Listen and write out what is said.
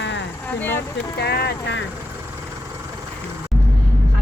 ขึ้นรถขึ้นจ้าจ้า